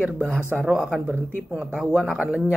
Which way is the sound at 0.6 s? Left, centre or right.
Centre.